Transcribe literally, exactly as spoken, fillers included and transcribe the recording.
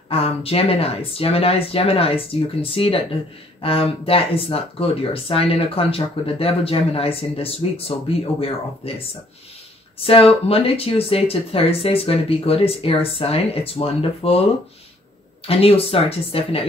Um, Geminis, Geminis, Geminis, you can see that the, um, that is not good. You're signing a contract with the devil, Geminis, in this week, so be aware of this. So Monday, Tuesday to Thursday is going to be good. It's air sign. It's wonderful. A new start is definitely.